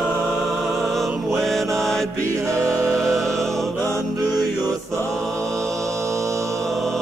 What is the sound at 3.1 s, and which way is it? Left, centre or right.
Music, centre.